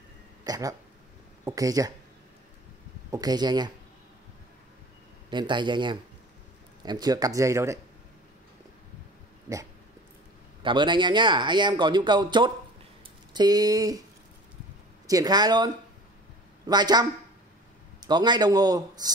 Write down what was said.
Đẹp lắm. Ok chưa? Ok chưa anh em? Lên tay cho anh em. Em chưa cắt dây đâu đấy. Đẹp. Cảm ơn anh em nhá. Anh em có nhu cầu chốt thì triển khai luôn. Vài trăm có ngay đồng hồ.